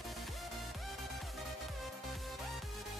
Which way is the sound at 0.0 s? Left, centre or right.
Centre.